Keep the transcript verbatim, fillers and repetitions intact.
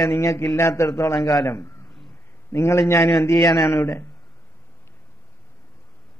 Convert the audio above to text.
നിങ്ങൾക്കില്ലാത്തിടത്തോളം കാലം നിങ്ങളും ഞാനും എന്ത് ചെയ്യാനാണ് ഇവിടെ?